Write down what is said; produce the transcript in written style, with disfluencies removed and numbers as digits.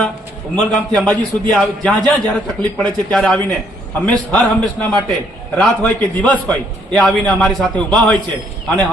ઉમરગામથી અંબાજી સુધી જ્યાં જ્યાં જ્યારે તકલીફ પડે છે ત્યારે આવીને હંમેશ હર હંમેશના માટે રાત હોય કે દિવસ હોય એ આવીને અમારી સાથે ઊભા હોય છે અને.